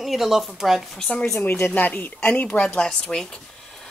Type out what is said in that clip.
Need a loaf of bread. For some reason, we did not eat any bread last week.